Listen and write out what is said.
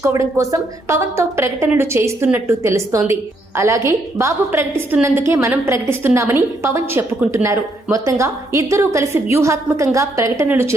కోవడం కోసం పవన్ తో ప్రకటనలు చేయిస్తున్నట్టు తెలుస్తోంది. అలాగే బాబు ప్రకటిస్తున్నందుకే మనం ప్రకటిస్తున్నామని పవన్ చెప్పుకుంటున్నారు. మొత్తంగా ఇద్దరూ కలిసి వ్యూహాత్మకంగా ప్రకటనలు.